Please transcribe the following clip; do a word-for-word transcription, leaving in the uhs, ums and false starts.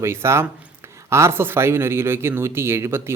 പൈസ. R S S ഫൈവിന് ഒരു കിലോയ്ക്ക് നൂറ്റി എഴുപത്തി.